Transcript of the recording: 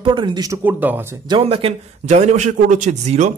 একটা নির্দিষ্ট কোড দেওয়া আছে। যেমন দেখেন যাত্রীনিবাসের কোড হচ্ছে 0।